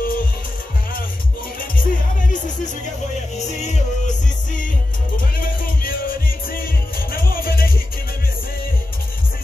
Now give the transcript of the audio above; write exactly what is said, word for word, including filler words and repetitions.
Ah. See how many C Cs we get for here? C O C C.